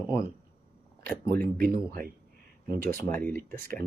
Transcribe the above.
At muling binuhay ng Diyos, maliligtas ka.